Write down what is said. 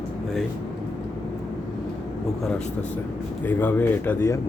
এই বুখার আসতেছে। এইভাবে এটা দিয়ে।